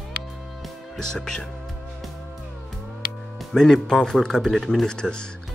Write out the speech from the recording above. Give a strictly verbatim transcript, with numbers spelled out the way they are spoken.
Reception. Many powerful cabinet ministers.